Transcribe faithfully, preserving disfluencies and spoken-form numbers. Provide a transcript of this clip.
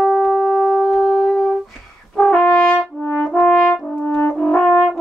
(no speech)